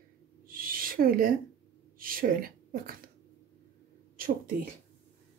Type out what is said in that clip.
Şöyle şöyle bakın. Çok değil.